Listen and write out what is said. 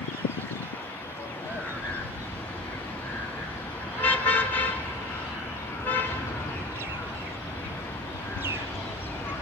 (no speech)